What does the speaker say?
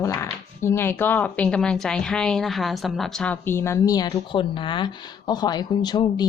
ล่ะ ยังไงก็เป็นกำลังใจให้นะคะสำหรับชาวปีมะเมียทุกคนนะ ก็ขอให้คุณโชคดี